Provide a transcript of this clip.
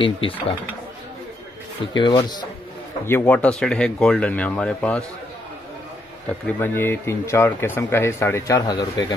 3 piece का। ठीक है व्यूअर्स, ये वाटर सेट है गोल्डन में हमारे पास, तकरीबन ये 3-4 किस्म का है, 4,500 रुपये का।